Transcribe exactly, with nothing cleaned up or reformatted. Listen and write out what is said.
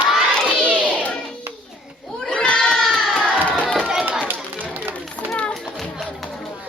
Ура!